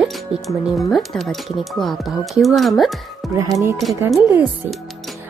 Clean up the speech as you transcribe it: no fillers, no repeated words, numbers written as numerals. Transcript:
ඉක්මනින්ම තවත් කෙනෙකු ආපහු කිව්වහම ග්‍රහණය කරගන්න ලේසි.